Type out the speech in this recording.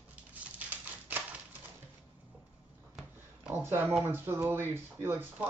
All-time moments for the Leafs, Felix